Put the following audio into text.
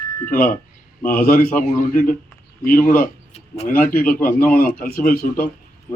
ఇక్కడ మా హజారీ సాబ్ కూడా ఉండిండే, మీరు కూడా మైనార్టీలకు అందరం మనం కలిసిమెలిసి ఉంటాం.